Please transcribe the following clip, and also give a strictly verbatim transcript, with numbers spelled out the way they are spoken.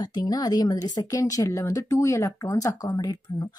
பார்த்தீங்கன்னா அதே மாதிரி செகண்ட் ஷெல்லில் வந்து two electrons accommodate பண்ணும்.